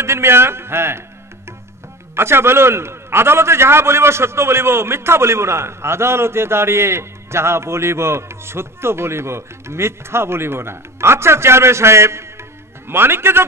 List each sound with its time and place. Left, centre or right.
0.0 s a man's voice: right
2.1 s a man's voice: right
12.8 s a man's voice: right